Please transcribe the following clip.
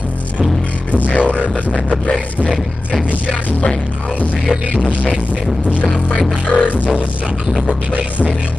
Children, let's let the bass kick. Take a shot straight, I don't see a need to chase it. Try to fight the urge till it's something to replace it.